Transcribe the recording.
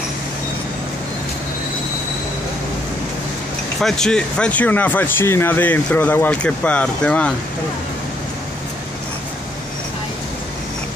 Facci una faccina dentro da qualche parte, va.